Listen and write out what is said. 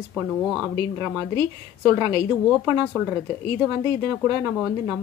பண்ணுவோம் அப்படின்ற மாதிரி சொல்கிறாங்க. இது ஓப்பனாக சொல்கிறது. இது வந்து இதில் கூட நம்ம வந்து நம்ப.